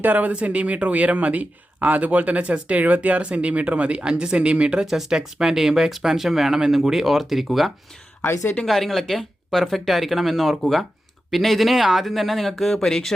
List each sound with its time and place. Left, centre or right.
0.0 s speech: right
0.3 s speech: right
3.2 s speech: right
4.8 s speech: centre
12.8 s speech: centre